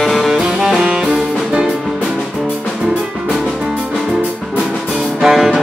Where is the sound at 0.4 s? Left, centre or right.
Centre.